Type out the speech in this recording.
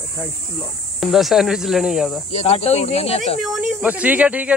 Thanks. बंदा sandwich लेने गया था। काटो इसे। बस ठीक है, ठीक है।